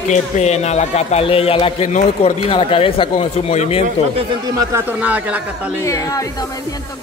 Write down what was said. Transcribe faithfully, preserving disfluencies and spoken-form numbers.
Qué pena la Cataleya, la que no coordina la cabeza con su movimiento. No, no te sentí más trastornada que la Cataleya. Bien, ahorita me siento.